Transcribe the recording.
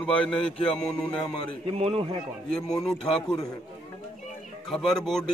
सुनवाई नहीं किया मोनू ने हमारी। ये मोनू है कौन? ये मोनू ठाकुर है। खबर बोर्ड।